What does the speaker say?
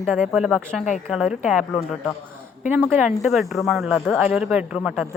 അതേപോലെ ഭക്ഷണം കഴിക്കാനുള്ള ഒരു ടേബിളും ഉണ്ട് കേട്ടോ. പിന്നെ നമുക്ക് 2 ബെഡ്റൂമാണുള്ളത്. അതിലൊരു ബെഡ്റൂം കേട്ടോ.